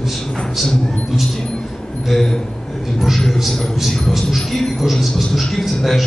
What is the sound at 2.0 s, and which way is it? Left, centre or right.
Speech, centre.